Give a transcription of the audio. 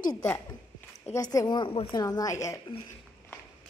Did that? I guess they weren't working on that yet.